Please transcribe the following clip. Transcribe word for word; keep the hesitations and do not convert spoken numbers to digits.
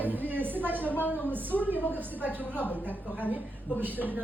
Wsypać normalną sól, nie mogę wsypać różowej, tak, kochanie, bo byś wtedy.